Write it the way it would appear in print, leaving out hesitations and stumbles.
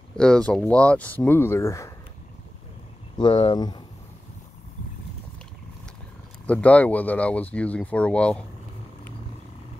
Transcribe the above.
Is a lot smoother than the Daiwa that I was using for a while.